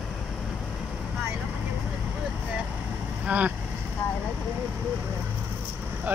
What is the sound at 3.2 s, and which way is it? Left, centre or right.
Speech, centre.